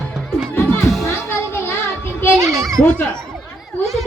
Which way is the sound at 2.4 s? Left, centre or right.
Right.